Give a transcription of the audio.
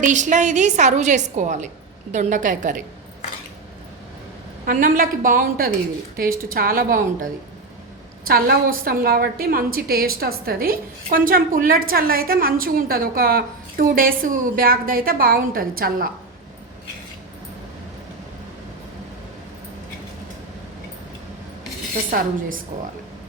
డిష్లో ఇది సర్వ్ చేసుకోవాలి దొండకాయ కర్రీ. అన్నంలోకి బాగుంటుంది, ఇది టేస్ట్ చాలా బాగుంటుంది. చల్ల పోస్తాం కాబట్టి మంచి టేస్ట్ వస్తుంది. కొంచెం పుల్లటి చల్ల అయితే మంచిగా ఉంటుంది. ఒక 2 డేస్ బ్యాక్ది అయితే బాగుంటుంది చల్ల. సర్వ్ చేసుకోవాలి.